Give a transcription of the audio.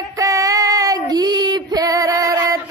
के घी फेर।